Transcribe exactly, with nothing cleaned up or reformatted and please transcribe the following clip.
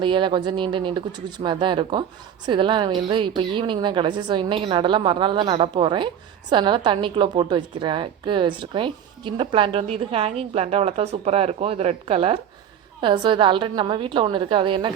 இந்த இலை கொஞ்சம் நீண்டு நீண்டு குச்சி குச்சி மாதிரி தான் இருக்கும். ஸோ இதெல்லாம் வந்து இப்போ ஈவினிங் தான் கிடச்சி. ஸோ இன்றைக்கி நடலை, மறுநாள் தான் நட போகிறேன். ஸோ அதனால் தண்ணிக்குள்ளே போட்டு வச்சுக்கிறேன் வச்சுருக்கிறேன். இந்த பிளான்ட் வந்து இது ஹேங்கிங் பிளான்ட்டாக வளர்த்தா சூப்பராக இருக்கும். இது red colour. So இது ஆல்ரெடி நம்ம வீட்டில் ஒன்று இருக்குது. அது என்ன?